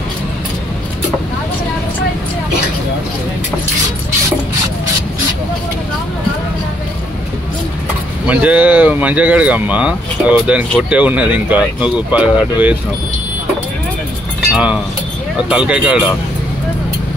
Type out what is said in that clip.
మంచిగా మంచిగా కడుగమ్మా. దానికి పొట్టే ఉన్నది ఇంకా, నువ్వు అటు వేసినావు. తలకాయ కాడ.